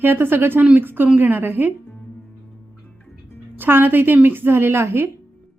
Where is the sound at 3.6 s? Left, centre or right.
Right.